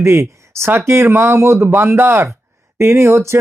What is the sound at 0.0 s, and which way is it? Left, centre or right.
Speech, right.